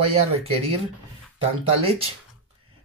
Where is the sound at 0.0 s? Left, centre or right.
Centre.